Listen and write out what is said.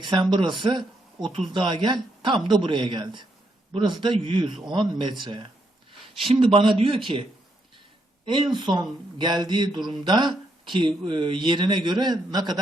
80 burası, 30 daha gel, tam da buraya geldi. Burası da 110 metre. Şimdi bana diyor ki en son geldiği durumda ki yerine göre ne kadar